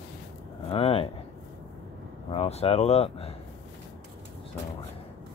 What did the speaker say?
All right, we're all saddled up. So.